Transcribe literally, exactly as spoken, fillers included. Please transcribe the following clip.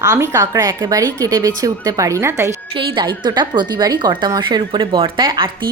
আমি কাঁকড়া একেবারেই কেটে বেছে উঠতে পারি না, তাই সেই দায়িত্বটা প্রতিবারই কর্তামশাইয়ের উপরে বর্তায়। আর।